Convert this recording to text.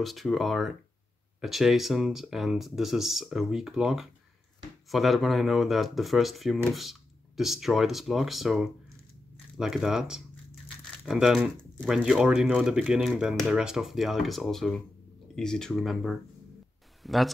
Those two are adjacent and this is a weak block. For that one I know that the first few moves destroy this block, so like that. And then when you already know the beginning, then the rest of the alg is also easy to remember. That's